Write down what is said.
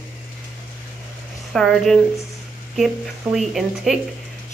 Sergeant Skip, Flea, and Tick.